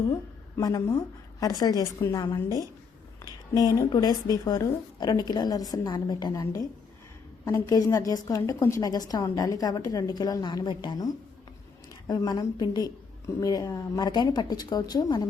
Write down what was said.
మనము అరిసెలు చేసుకుందామండి. నేను 2 డేస్ బిఫోర్ 2 కిలోల అరిసెలు నానబెట్టానండి. మనం కేజీన్నర చేసుకోవాలంటే కొంచెం ఎగస్ట్రా ఉండాలి కాబట్టి 2 కిలోలు నానబెట్టాను. అవి మనం పిండి మరకైనా పట్టించుకోవచ్చు, మనం.